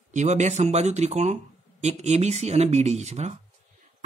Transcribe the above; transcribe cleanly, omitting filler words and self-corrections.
એવા બે સમબાજુ ત્રિકોણો, એક એબીસી અને બીડીઈ છે, બરાબર.